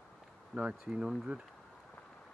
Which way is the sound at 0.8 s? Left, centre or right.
Centre.